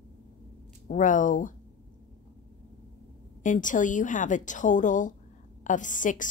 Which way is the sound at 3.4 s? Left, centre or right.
Left.